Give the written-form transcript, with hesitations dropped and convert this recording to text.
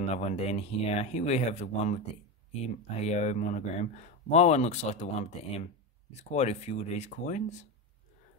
Another one down here. Here we have the one with the MAO monogram. My one looks like the one with the M. There's quite a few of these coins.